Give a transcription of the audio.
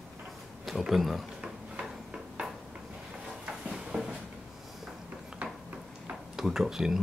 It's open now. 2 drops in.